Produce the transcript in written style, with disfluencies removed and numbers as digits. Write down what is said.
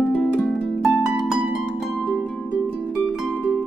(no speech)